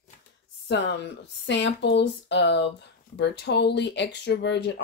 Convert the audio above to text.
Some samples of Bertolli extra virgin